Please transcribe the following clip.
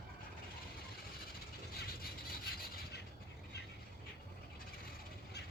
(no speech)